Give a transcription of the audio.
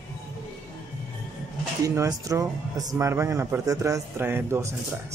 Y nuestro Smartband en la parte de atrás trae dos entradas.